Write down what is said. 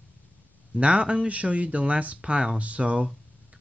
Now I'm going to show you the last pile. So